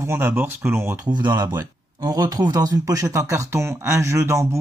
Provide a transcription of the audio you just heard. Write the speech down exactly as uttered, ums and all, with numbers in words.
Ouvrons d'abord ce que l'on retrouve dans la boîte. On retrouve dans une pochette en carton un jeu d'embout.